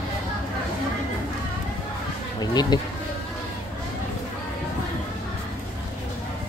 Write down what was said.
อีกนิดนึง